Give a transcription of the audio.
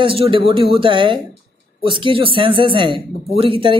जो डिवोटी होता है उसके जो सेंसेस हैं वो पूरी की तरह।